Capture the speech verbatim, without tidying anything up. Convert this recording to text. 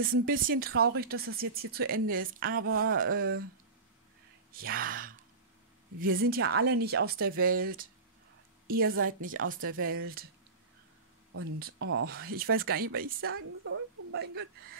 Ist ein bisschen traurig, dass das jetzt hier zu Ende ist, aber äh, ja, wir sind ja alle nicht aus der Welt. Ihr seid nicht aus der Welt. Und oh, ich weiß gar nicht, was ich sagen soll. Oh mein Gott.